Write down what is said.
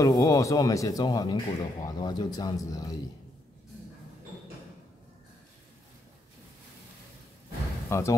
如果说我们写中华民国的华的话，就这样子而已。啊，中。